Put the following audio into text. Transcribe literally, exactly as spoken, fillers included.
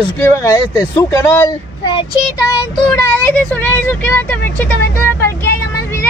Suscriban a este su canal, Ferchito Aventura. Dejen su like y suscríbanse a Ferchito Aventura para que haya más videos.